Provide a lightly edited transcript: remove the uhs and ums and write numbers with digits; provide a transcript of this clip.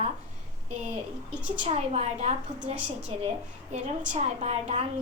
2 çay bardağı pudra şekeri, yarım çay bardağı.